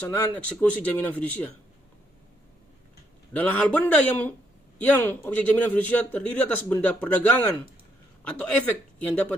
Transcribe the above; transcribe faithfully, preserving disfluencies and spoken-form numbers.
Pelaksanaan eksekusi jaminan fidusia. Dalam hal benda yang yang objek jaminan fidusia terdiri atas benda perdagangan atau efek yang dapat.